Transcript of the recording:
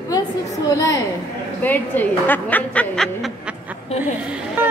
बस सिर्फ सोना है, बेड चाहिए, घर चाहिए।